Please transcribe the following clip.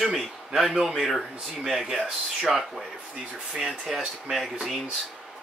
Suomi 9mm ZMag S Shockwave. These are fantastic magazines.